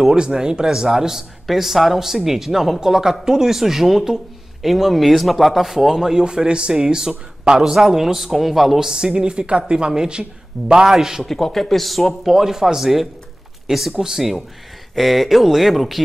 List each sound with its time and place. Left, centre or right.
0.0 s speech: centre
8.7 s speech: centre
11.2 s speech: centre
15.0 s speech: centre